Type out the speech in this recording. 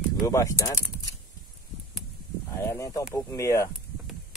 Choveu bastante. Aí a linha tá um pouco meia.